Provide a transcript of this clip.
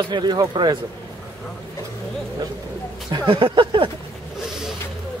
Розмір його призу.